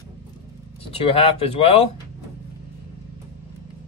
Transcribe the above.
It's a 2.5 as well.